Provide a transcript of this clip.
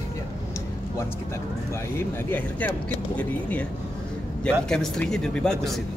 Ya. Once kita ketemu Baim, nah dia akhirnya mungkin jadi ini ya, jadi chemistry-nya lebih bagus itu.